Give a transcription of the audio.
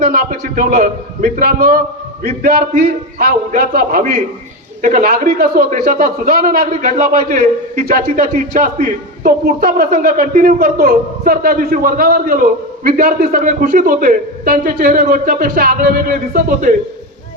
त्यांना अपेक्षित ठेवलं. मित्रांनो, विद्यार्थी हा उद्याचा भावी एक नागरिक असो, देशाचा सुजाण नागरिक घडला पाहिजे ही ज्याची त्याची इच्छा असती. तो पुढचा प्रसंग कंटिन्यू करतो. सर, त्या दिवशी वर्गावर गेलो, विद्यार्थी सगळे खुशीत होते, त्यांचे चेहरे रोजच्या पेक्षा आगळे वेगळे दिसत होते.